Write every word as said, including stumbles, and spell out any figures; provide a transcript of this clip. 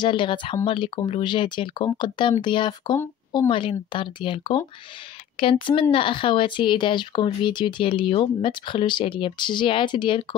اللي غتحمر لكم الوجه ديالكم قدام ضيافكم ومالين الدار ديالكم. كنتمنى اخواتي إذا عجبكم الفيديو ديال اليوم ما تبخلوش عليا بالتشجيعات ديالكم.